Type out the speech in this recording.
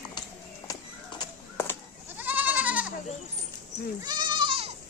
হুম।